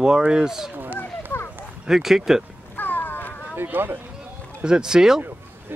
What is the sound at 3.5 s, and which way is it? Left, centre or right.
Speech, right.